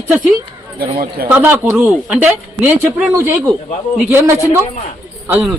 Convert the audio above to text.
ఇచ్చేసి తదా కురు అంటే నేను చెప్పినట్టు నువ్వు చేయకు, నీకేం నచ్చిందో అది నువ్వు.